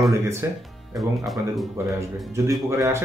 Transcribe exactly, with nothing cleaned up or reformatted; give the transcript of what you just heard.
লেগেছে এবং আপনাদের উপকারে আসবে। যদি উপকারে আসে।